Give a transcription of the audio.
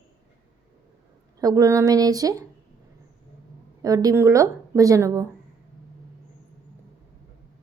সবগুলো নামিয়ে নিয়েছি। এবার ডিমগুলো ভেজে নেব।